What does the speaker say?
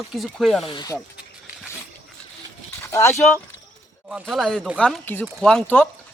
কিছু খুঁয়ে আনো, চল। আইসো দোকান, চল, এই দোকান কিছু খোয়াং তোক।